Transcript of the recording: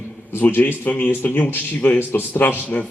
Złodziejstwem i jest to nieuczciwe, jest to straszne.